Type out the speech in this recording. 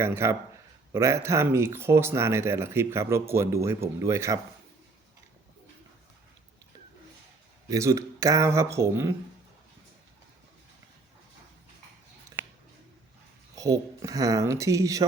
กันครับ และถ้ามีโฆษณาในแต่ละคลิปครับ รบกวนดูให้ผมด้วยครับ เหรียญสุด9ครับผม6หางที่ช